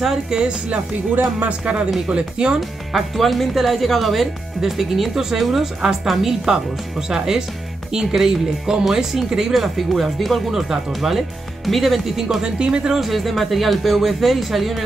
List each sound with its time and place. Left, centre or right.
0.0 s speech: centre
2.0 s speech: right
2.9 s speech: centre
12.4 s speech: right
13.0 s speech: centre